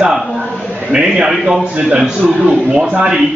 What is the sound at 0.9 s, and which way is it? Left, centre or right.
Speech, centre.